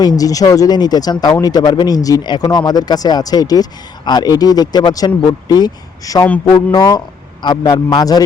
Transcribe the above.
Engine সহ যদি নিতে চান তাও নিতে পারবেন, ইঞ্জিন এখনও আমাদের কাছে আছে এটির। আর এটি দেখতে পাচ্ছেন বোটটি সম্পূর্ণ আপনার মাঝারি।